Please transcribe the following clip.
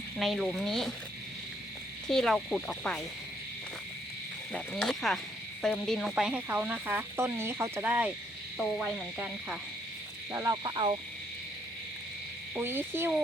ในหลุมนี้ ที่เราขุดออกไป แบบนี้ค่ะ เติมดินลงไปให้เขานะคะ ต้นนี้เขาจะได้โตไวเหมือนกันค่ะ แล้วเราก็เอา ปุ๋ยขี้วั